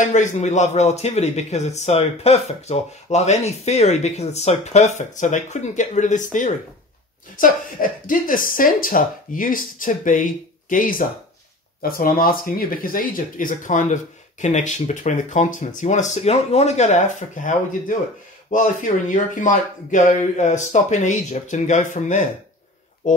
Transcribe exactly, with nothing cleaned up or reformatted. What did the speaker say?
Same reason we love relativity, because it's so perfect, or love any theory because it's so perfect. So they couldn't get rid of this theory. So uh, did the center used to be Giza? That's what I'm asking you, because Egypt is a kind of connection between the continents. You want to, you, you want to go to Africa, how would you do it? Well, if you're in Europe, you might go uh, stop in Egypt and go from there.